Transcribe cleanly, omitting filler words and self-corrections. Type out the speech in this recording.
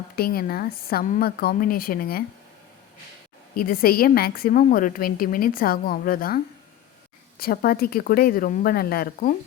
சாப்பிட்டிங்கன்னா செம்ம காம்பினேஷனுங்க. இது செய்ய மேக்ஸிமம் ஒரு 20 மினிட்ஸ் ஆகும், அவ்வளோதான். சப்பாத்திக்கு கூட இது ரொம்ப நல்லாயிருக்கும்.